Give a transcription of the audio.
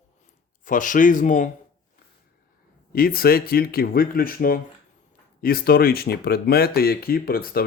фашизму. І це тільки виключно історичні предмети, які представляють.